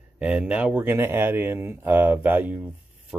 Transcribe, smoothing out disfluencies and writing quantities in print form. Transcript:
And now we're going to add in a value for